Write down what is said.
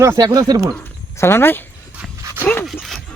আছে, এখন আছে রে। সালমান ভাই।